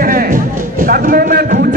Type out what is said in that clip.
हैं, कदमों में।